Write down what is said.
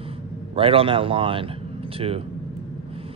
Right on that line, too.